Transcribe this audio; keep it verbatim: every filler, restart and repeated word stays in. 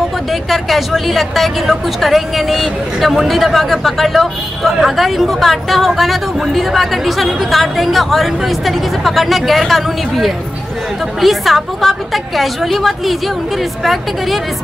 को देखकर कैजुअली लगता है कि लोग कुछ करेंगे नहीं या मुंडी दबा के पकड़ लो, तो अगर इनको काटना होगा ना तो मुंडी दबा कंडीशन में भी काट देंगे और इनको इस तरीके से पकड़ना गैर कानूनी भी है। तो प्लीज़ सांपों को आप इतना कैजुअली मत लीजिए, उनकी रिस्पेक्ट करिए।